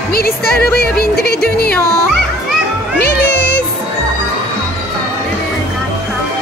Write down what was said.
Melis de arabaya bindi ve dönüyor. Melis!